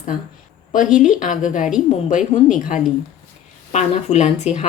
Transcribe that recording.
पहिली आगगाडी मुंबईहून निघाली. पानाफुलांचे.